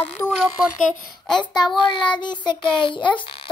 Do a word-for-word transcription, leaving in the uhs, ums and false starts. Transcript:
Duro porque esta bola dice que esto.